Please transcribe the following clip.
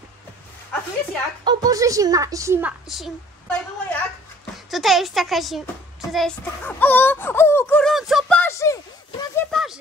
A tu jest jak? O Boże, zima, zima, zima. Tutaj było jak? Tutaj jest taka zima. Tutaj jest taka. O, gorąco, parzy! Prawie parzy.